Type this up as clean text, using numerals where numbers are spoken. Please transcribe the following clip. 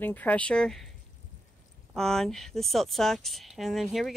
Putting pressure on the SiltSoxx, and then here we